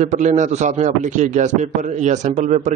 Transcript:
Paper लेना है तो साथ में आप लिखिए गैस पेपर या सैंपल पेपर।